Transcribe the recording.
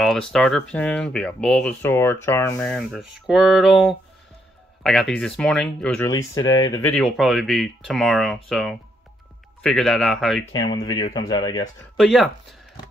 All the starter pins. We got Bulbasaur, Charmander, Squirtle. I got these this morning. It was released today. The video will probably be tomorrow, so figure that out how you can when the video comes out, I guess. But yeah.